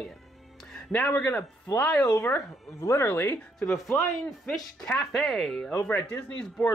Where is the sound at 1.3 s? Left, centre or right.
Left.